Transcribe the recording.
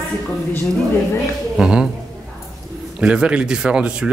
C'est comme des jolis, les verts. Mais le vert, il est différent de celui-là.